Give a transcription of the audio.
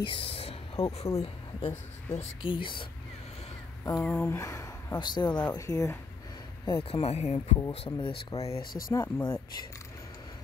Geese, hopefully, that's geese. I'm still out here. I gotta come out here and pull some of this grass. It's not much.